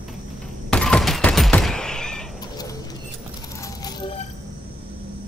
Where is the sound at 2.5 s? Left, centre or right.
Centre.